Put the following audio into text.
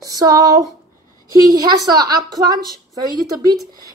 So he has a up crunch, very little bit.